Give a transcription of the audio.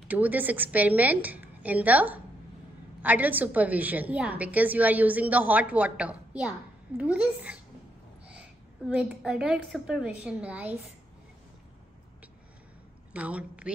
Do this experiment in the adult supervision. Yeah. Because you are using the hot water. Yeah. Do this with adult supervision, guys. Now we